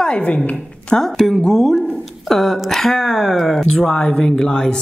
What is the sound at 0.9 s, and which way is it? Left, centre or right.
Speech, centre.